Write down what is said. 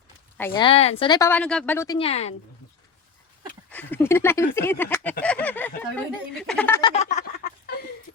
Ayan. So, Nay, paano balutin yan? Hindi na namin. Sabi mo, hindi.